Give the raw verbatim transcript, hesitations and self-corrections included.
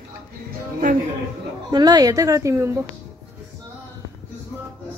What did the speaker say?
ल हेर्दै गर तिमी उँभो।